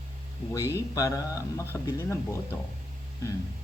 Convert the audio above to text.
Way para makabili ng boto.